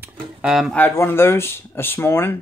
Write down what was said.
I had one of those this morning.